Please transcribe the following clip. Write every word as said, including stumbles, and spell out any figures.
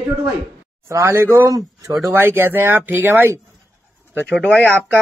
छोटू भाई। अस्सलाम छोटू भाई, कैसे हैं आप? ठीक है भाई। तो छोटू भाई आपका।